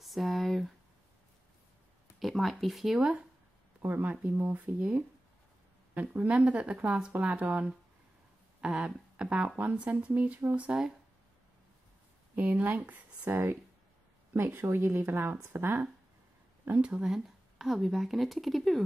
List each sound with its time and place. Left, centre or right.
0.0 s a sound: centre
2.1 s speech: centre
3.8 s speech: right
12.4 s speech: right
16.8 s speech: centre